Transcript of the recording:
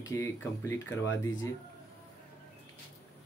के कंप्लीट करवा दीजिए।